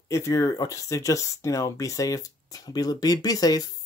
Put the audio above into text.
If you're autistic, just, you know, be safe. Be safe.